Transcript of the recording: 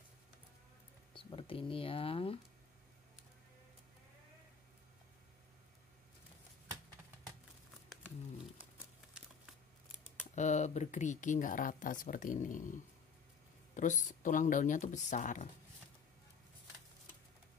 Seperti ini ya. Bergerigi nggak rata seperti ini. Terus tulang daunnya tuh besar.